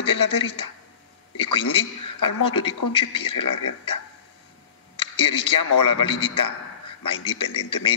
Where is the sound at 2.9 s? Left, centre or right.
Centre.